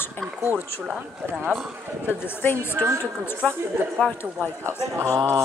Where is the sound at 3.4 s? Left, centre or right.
Left.